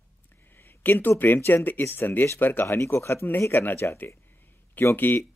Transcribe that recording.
किंतु प्रेमचंद इस संदेश पर कहानी को खत्म नहीं करना चाहते, क्योंकि